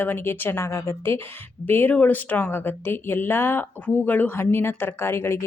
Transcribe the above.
ಬೆಳವಣಿಗೆ ಚೆನ್ನಾಗಾಗತ್ತೆ, ಬೇರುಗಳು ಸ್ಟ್ರಾಂಗ್ ಆಗುತ್ತೆ, ಎಲ್ಲ ಹೂಗಳು ಹಣ್ಣಿನ ತರಕಾರಿಗಳಿಗೆ.